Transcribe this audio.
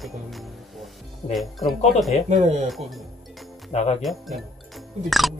된 것 같아요. 네. 그럼 꺼도 돼요? 네네, 꺼도 돼요. 나가기요? 네. 근데 지금.